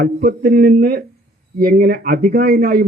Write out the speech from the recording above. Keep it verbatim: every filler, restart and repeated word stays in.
അല്പത്തിൽ നിന്ന് എങ്ങനെ അധികായനായി.